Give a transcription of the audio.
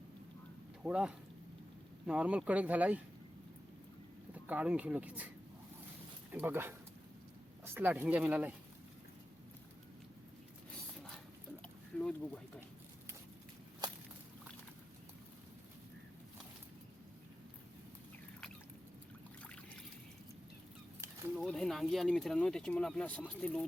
थोडा नॉर्मल कडक झाला आहे, आता काढून घेऊ लगेच. बघा, असला ढेंग्या मिळाला आहे. लोध बघू आहे काय. लोध आहे, नांगी आली मित्रांनो, त्याच्यामुळे आपल्याला समजते लोध.